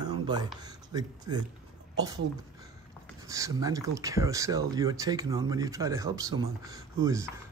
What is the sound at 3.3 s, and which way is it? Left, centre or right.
Speech, centre.